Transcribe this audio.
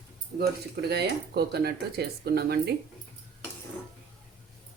గోరుచిక్కుడుకాయ coconut చేసుకున్నామండి.